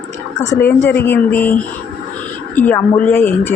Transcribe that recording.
అసలు ఏం జరిగింది? ఈ అమూల్య ఏం?